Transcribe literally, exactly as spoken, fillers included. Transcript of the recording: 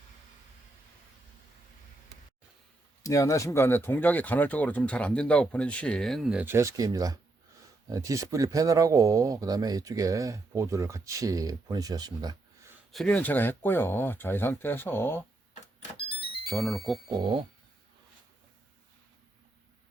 네, 안녕하십니까. 네, 동작이 간헐적으로 좀 잘 안 된다고 보내주신 네, 제스키입니다. 네, 디스플레이 패널하고 그 다음에 이쪽에 보드를 같이 보내주셨습니다. 수리는 제가 했고요. 자, 이 상태에서 전원을 꽂고.